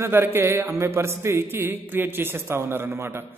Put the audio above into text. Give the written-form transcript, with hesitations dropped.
ధరకే అమ్మే పరిస్థితికి క్రియేట్ చేసేస్తా ఉన్నారన్నమాట.